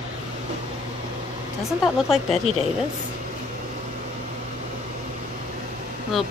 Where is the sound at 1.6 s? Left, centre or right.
Centre.